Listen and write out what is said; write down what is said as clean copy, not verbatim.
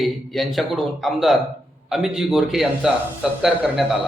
यांच्याकडून आमदार अमितजी गोरखे यांचा सत्कार करण्यात आला.